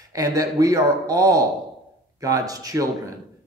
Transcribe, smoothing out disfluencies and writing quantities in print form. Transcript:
And that we are all God's children.